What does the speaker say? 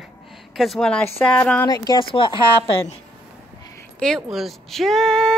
Because when I sat on it, guess what happened? It was just